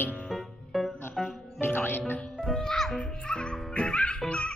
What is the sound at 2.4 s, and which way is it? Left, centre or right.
Speech, centre.